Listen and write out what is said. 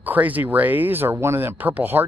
Crazy Rays or one of them Purple Heart.